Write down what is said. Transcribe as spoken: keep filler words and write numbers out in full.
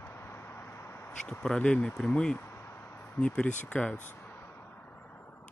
Что параллельные прямые не пересекаются.